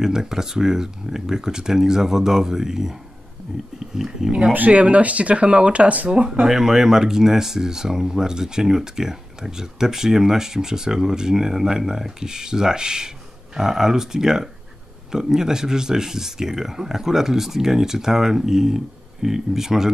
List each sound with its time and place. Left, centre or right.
0.0 s speech: centre
4.5 s speech: right
6.4 s speech: centre